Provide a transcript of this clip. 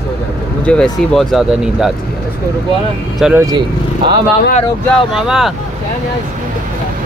मुझे वैसे ही बहुत ज़्यादा नींद आती है। इसको रुकवाना। चलो जी, हाँ मामा रुक जाओ मामा।